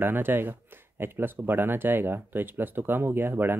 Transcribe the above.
बढ़ाना चाहेगा, H+ को बढ़ाना चाहेगा तो H+ तो कम हो गया, बढ़ाना।